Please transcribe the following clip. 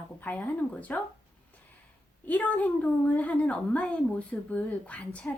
봐야 하는 거죠. 이런 행동을 하는 엄마의 모습을 관찰.